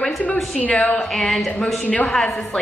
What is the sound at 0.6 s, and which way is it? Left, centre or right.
Speech, left.